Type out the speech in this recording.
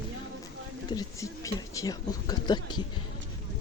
35 яблука такі.